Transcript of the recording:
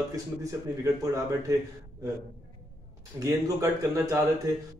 बदकिस्मती से अपनी विकेट पर आ बैठे, गेंद को कट करना चाह रहे थे।